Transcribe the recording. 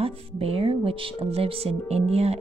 bear, which lives in India.